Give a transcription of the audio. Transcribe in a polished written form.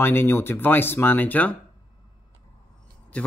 Find in your device manager.